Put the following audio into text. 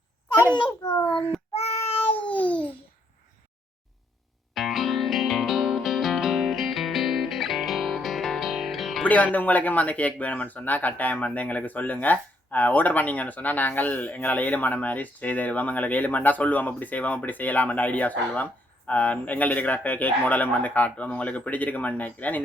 இப்படி வந்து உங்களுக்கும் அந்த கேக் வேணும்னு சொன்னால் கட்டாயம் வந்து எங்களுக்கு சொல்லுங்கள். ஆர்டர் பண்ணீங்கன்னு சொன்னால் நாங்கள் எங்களால் ஏழுமான மாதிரி செய்து தருவோம். எங்களுக்கு ஏழுமாண்டா சொல்லுவோம், இப்படி செய்வோம், இப்படி செய்யலாம்னு ஐடியா சொல்லுவோம். எங்கள்ட்ட இருக்கிற கேக் மாடலும் வந்து காட்டுவோம். உங்களுக்கு பிடிச்சிருக்குமென்னு நினைக்கிறேன்.